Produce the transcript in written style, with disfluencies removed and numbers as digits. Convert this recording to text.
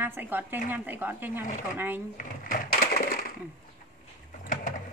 ស្អីក៏អត់ចេះញ៉ាំស្អីក៏អត់ចេះញ៉ាំទេកូនឯង។